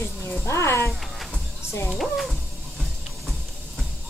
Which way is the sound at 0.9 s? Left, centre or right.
Centre.